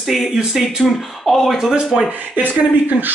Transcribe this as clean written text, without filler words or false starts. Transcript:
You stay tuned all the way to this point. It's going to be